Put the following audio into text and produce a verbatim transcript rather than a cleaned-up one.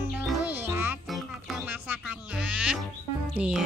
Dulu ya tempat masakannya. Iya.